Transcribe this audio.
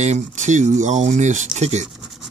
2 on this ticket.